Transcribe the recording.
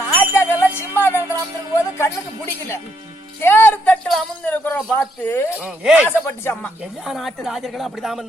ராஜாக்கெல்லாம் சிம்மாசனத்துல அமர்ந்திருக்கும் போது கண்ணுக்கு பிடிக்கல. தேர் தட்டுல அமர்ந்து இருக்கிற பார்த்து ஆசைப்பட்டுச்சு அம்மா. எல்லா நாட்டு ராஜர்களும் அப்படிதான்.